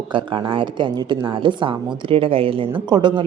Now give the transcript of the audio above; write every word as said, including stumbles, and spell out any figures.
ബുക്കർക്കാണ്. ആയിരത്തി അഞ്ഞൂറ്റി നാല് സാമൂതിരിയുടെ കയ്യിൽ നിന്നും കൊടുങ്ങല്ലൂർ.